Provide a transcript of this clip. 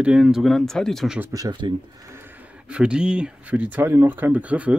Den sogenannten Zadi-Zündschloss beschäftigen. Für die Zadi noch kein Begriff ist.